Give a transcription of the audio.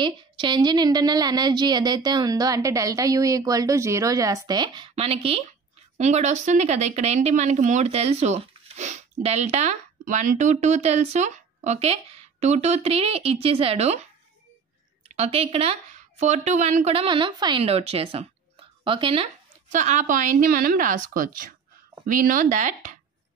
Change in internal energy ఏదైతే ఉందో, అంటే delta U equal to zero చేస్తే మనకి ఇంకోటి వస్తుంది కదా. ఇక్కడ ఏంటి, మనకి మూడు తెలుసు. డెల్టా 1 టు 2 తెలుసు. ఓకే, 2 టు 3 ఇచ్చేసాడు. ఓకే, ఇక్కడ 4 టు 1 కూడా మనం ఫైండ్ అవుట్ చేసాం. ఓకేనా? సో ఆ పాయింట్ని మనం రాసుకోవచ్చు. We know that.